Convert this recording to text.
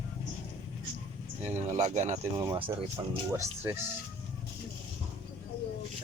Yan ang alaga natin, mga master, ipang iwas stress.